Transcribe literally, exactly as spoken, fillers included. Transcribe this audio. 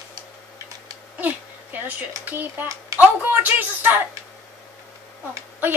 Yeah. Okay, let's do it. Keep back. Oh god, Jesus, stop it! Oh, oh yeah.